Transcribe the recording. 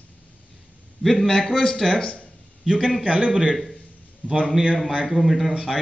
With Macrosteps, you can calibrate vernier, micrometer,